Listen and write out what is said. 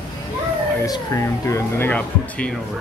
Ice cream, dude, and then they got poutine over